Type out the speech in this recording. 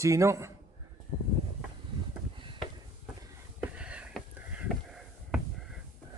Vicino.